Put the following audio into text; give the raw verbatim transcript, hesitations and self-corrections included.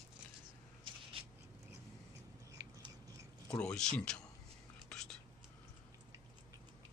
これ美味しいんちゃう？ひょっとして。